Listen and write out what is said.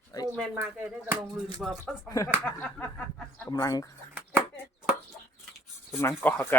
แม่นมาไกลได้ตะลงลืนเบอร์ กำลังកោះក